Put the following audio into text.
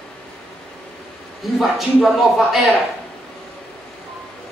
Invadindo a nova era.